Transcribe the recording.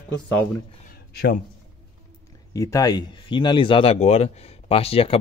Ficou salvo, né? Chama. E tá aí, finalizado agora. Parte de acabamento.